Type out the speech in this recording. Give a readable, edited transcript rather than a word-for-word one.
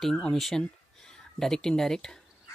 Omission, direct, indirect.